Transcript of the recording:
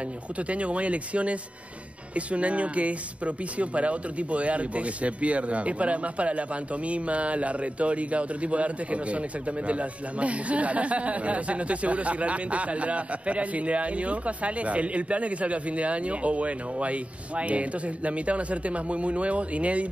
Año. Justo este año, como hay elecciones, es un año que es propicio para otro tipo de artes. Sí, porque se pierde. Es más para la pantomima, la retórica, otro tipo de artes que no son exactamente las más musicales. Entonces no estoy seguro si realmente saldrá Pero a fin de año. El disco sale. El plan es que salga a fin de año, o bueno, o ahí. Entonces la mitad van a ser temas muy, muy nuevos, inéditos.